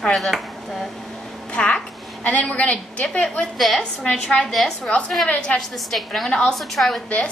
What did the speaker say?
Part of the pack. And then we're going to dip it with this. We're going to try this. We're also going to have it attached to the stick, but I'm going to also try with this.